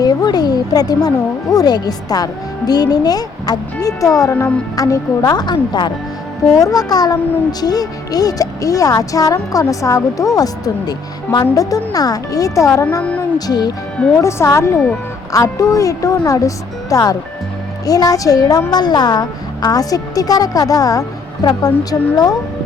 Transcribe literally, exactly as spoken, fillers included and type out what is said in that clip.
దేవుడి ప్రతిమను ఊరేగిస్తారు. దీనినే అగ్ని తోరణం అని కూడా అంటారు. పూర్వకాలం నుంచి ఈ ఈ ఆచారం కొనసాగుతూ వస్తుంది. మండుతున్న ఈ తోరణం నుంచి మూడుసార్లు అటు ఇటు నడుస్తారు. ఇలా చేయడం వల్ల ఆసక్తికర కథ ప్రపంచంలో.